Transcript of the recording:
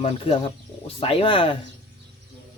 มันเครื่องครับโอ้ใสมาก